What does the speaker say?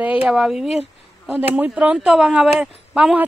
Ella va a vivir, donde muy pronto van a ver, vamos a